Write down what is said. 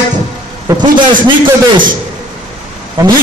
Ufpudás működés. A mi.